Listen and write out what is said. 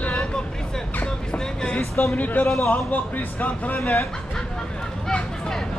Sista minuten, halva pris, kantareller.